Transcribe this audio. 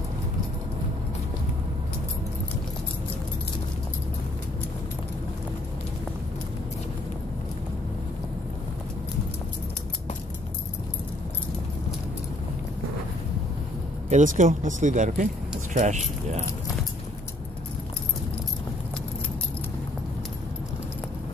Hey, let's go. Let's leave that, okay? That's trash. Yeah.